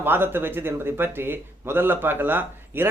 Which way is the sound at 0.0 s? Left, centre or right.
Right.